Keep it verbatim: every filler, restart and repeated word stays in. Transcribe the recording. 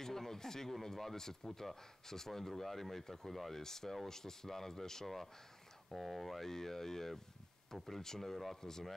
Sigurno, sigurno dvadeset puta sa svojim drugarima i tako dalje. Sve ovo što se danas dešava ovaj, je poprilično neverovatno za mene.